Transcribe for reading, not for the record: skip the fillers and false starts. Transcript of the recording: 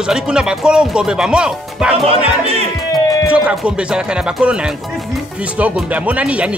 Ozali kuna bakolo Gombe bamo bamonani. Nzoka Gombe ezalaka na bakolo na yango. Kristo Gombe amonani yani.